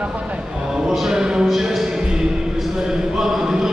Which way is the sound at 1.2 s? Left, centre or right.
Centre.